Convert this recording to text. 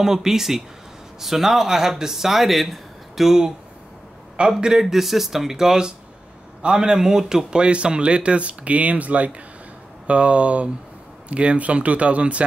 Normal PC. So now I have decided to upgrade this system because I'm in a mood to play some latest games like games from 2007.